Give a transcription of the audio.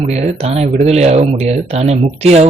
முடியாது, தானே விடுதலையாகவும் முடியாது, தானே முக்தியாகவும்.